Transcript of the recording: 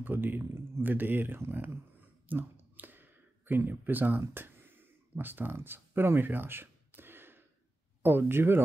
Di vedere come... No. Quindi è pesante, abbastanza. Però mi piace. Oggi però.